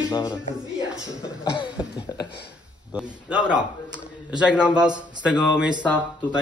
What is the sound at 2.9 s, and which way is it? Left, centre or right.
A man's voice, centre.